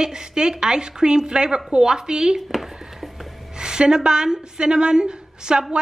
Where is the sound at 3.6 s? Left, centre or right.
Right.